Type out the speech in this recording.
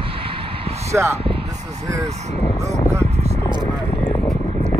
Shop. This is his little country store right here.